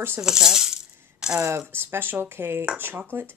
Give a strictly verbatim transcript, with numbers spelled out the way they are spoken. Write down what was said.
Of a cup of Special K chocolate.